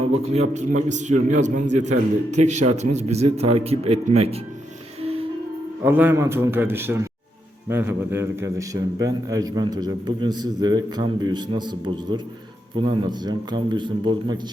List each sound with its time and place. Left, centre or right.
0.3 s a man's voice: right
5.8 s a man's voice: centre